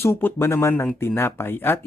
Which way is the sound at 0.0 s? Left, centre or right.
Left.